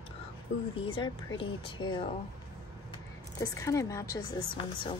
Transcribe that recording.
Ooh, these are pretty too. This kind of matches this one so